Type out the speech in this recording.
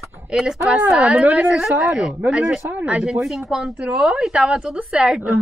Eles passaram. No meu aniversário. Meu aniversário. A gente se encontrou e tava tudo certo.